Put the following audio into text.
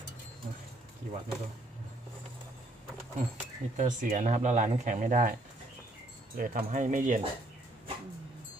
กี่วัตต์ไม่รู้ ฮีตเตอร์เสียนะครับละลายน้ำแข็งไม่ได้ เลยทำให้ไม่เย็น